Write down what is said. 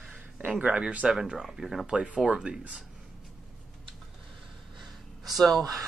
And grab your 7-drop. You're going to play 4 of these. So,